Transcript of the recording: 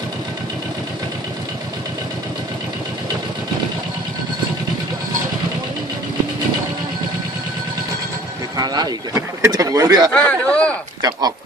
เป็นภาระอีก จับหัวเรือ จับออก